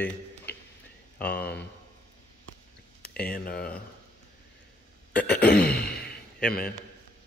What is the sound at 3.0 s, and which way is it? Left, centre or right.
Speech, left.